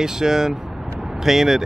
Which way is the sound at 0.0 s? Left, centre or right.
Centre.